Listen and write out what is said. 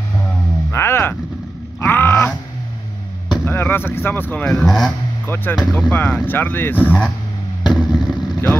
Nada. ¡Ah! Dale, raza, aquí estamos con el coche de mi compa Charlie. ¿Qué?